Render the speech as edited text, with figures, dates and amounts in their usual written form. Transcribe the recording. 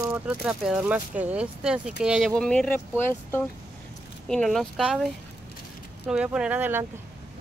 Otro trapeador más que este, así que ya llevo mi repuesto y no nos cabe. Lo voy a poner adelante.